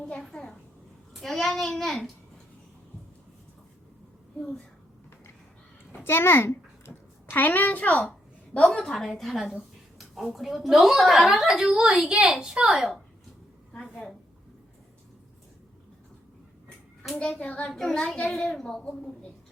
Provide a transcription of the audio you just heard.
여기 안에 있는 잼은 달면서 너무 달아요. 달아도. 그리고 좀 너무 달아가지고 이게 쉬어요. 맞아요. 근데 제가 좀 루나 젤리를 먹어본 게 있어요.